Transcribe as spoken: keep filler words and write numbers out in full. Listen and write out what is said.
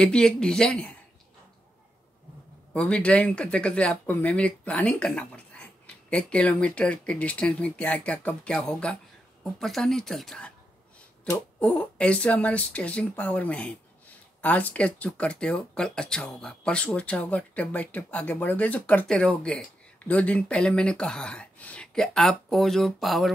ये भी एक डिजाइन है। वो भी ड्राइविंग करते करते आपको मेमोरी प्लानिंग करना पड़ता है। एक किलोमीटर के डिस्टेंस में क्या क्या कब क्या होगा वो पता नहीं चलता। तो वो ऐसा हमारे स्ट्रेचिंग पावर में है। आज के जो करते हो कल अच्छा होगा, परसों अच्छा होगा, step by step आगे बढ़ोगे तो करते रहोगे। दो दिन पहले मैंने कहा है कि आपको जो पावर।